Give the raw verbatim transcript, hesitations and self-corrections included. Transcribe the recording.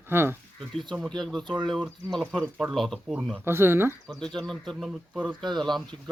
हां. तर ती चमक एकदा चोळल्यावरती मला फरक पडला होता पूर्ण. असं आहे ना? पण त्याच्यानंतर ना मी परत काय झालं, आमची.